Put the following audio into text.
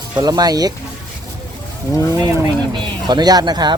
ผลไม้อีก ขออนุญาตนะครับ